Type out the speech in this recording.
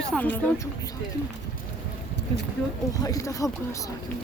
Sanırım. Çok sakin. Oha, ilk defa bu kadar sakin.